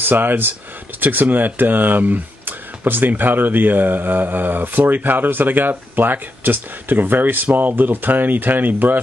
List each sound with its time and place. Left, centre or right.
0.0 s speech: right